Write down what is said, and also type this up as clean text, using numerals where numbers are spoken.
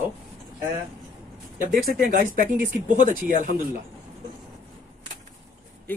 अब देख सकते हैं गाइस, पैकिंग इसकी बहुत अच्छी है अल्हम्दुलिल्लाह।